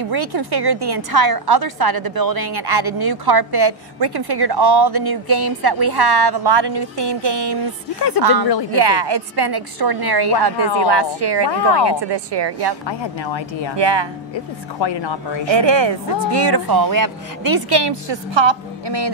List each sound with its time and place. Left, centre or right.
0.1 s a woman's voice: right
12.8 s speech: left
13.7 s speech: right
14.3 s speech: left
15.5 s a woman's voice: right